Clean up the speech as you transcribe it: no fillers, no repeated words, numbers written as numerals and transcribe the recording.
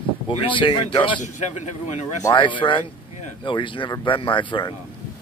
We'll be seeing Dustin. Josh is having everyone arrested. My friend? Yeah. No, he's never been my friend. Oh.